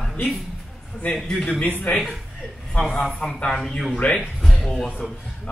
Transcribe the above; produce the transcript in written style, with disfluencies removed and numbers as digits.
If you do mistake, sometime you late or so.